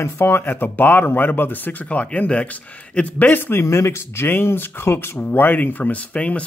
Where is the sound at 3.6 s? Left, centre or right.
Left.